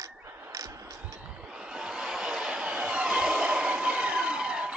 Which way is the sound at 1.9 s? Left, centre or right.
Centre.